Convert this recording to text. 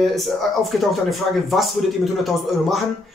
Ist aufgetaucht eine Frage, was würdet ihr mit 100.000 Euro machen?